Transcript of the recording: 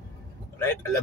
Right?